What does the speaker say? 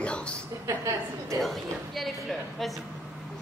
Lance. De rien. Il y a les fleurs, vas-y.